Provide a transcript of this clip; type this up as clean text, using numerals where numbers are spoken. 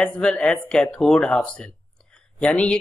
As well as cathode half cell, यानी ये।